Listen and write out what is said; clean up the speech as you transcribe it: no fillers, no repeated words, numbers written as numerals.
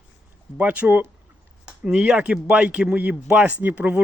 Бачу, ніякі байки мої басні про.